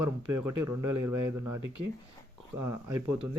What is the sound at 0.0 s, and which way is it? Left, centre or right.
Speech, right.